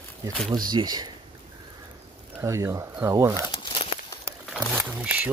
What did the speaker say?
Это вот здесь. А где он? А, вон он. Вот он еще.